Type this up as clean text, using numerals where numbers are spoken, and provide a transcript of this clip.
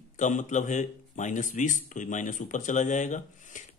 का मतलब है -20, तो ये माइनस ऊपर चला जाएगा।